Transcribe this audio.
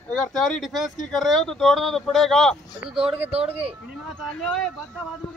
अगर तैयारी डिफेंस की कर रहे हो तो दौड़ना तो पड़ेगा। तो दौड़ के दौड़ के।